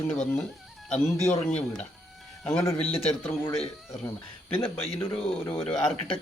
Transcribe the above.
വന്ന് അന്തി ഉറങ്ങിയ വീടാണ്. അങ്ങനെ ഒരു വലിയ ചരിത്രം കൂടി ഇറങ്ങുന്നത്. പിന്നെ ഇതിന്റെ ഒരു ഒരു ഒരു ആർക്കിടെക്ട്.